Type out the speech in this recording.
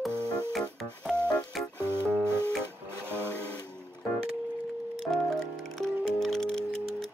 (no speech)